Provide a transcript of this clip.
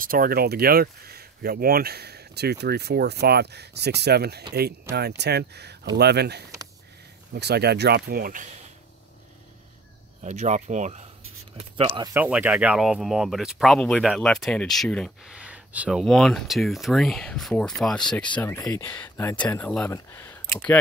Target all together. We got 1, 2, 3, 4, 5, 6, 7, 8, 9, 10, 11. Looks like I dropped one. I dropped one. I felt like I got all of them on, but it's probably that left-handed shooting. So 1, 2, 3, 4, 5, 6, 7, 8, 9, 10, 11. Okay.